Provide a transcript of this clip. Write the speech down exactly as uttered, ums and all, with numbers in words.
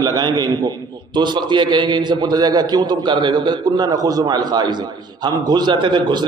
लगाएंगे इनको, तो उस वक्त ये कहेंगे, इनसे पूछा जाएगा क्यों तुम कर रहे हो? कुन्ना नखुज़ु मअल ख़ाइज़ीन, हम घुस जाते थे, घुसने।